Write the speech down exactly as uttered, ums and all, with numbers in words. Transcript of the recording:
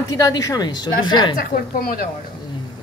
Quanti dadi ci ha messo? La salsa col pomodoro.